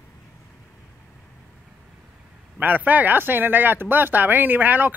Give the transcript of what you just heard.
Matter of fact, I seen a nigga at the bus stop. He ain't even had no